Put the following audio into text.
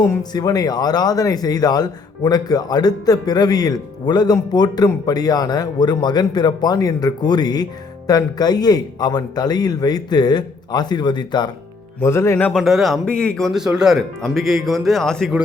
சிவனை ஆராதனை செய்தால் உனக்கு அடுத்த பிறவியில் உலகம் போற்றும் படியான ஒரு மகன் பிறப்பான் என்று கூறி தன் கையை அவன் தலையில் வைத்து ஆசீர்வதித்தார். முதல்ல என்ன பண்றாரு, அம்பிகைக்கு வந்து சொல்றாரு, அம்பிகைக்கு வந்து ஆசி.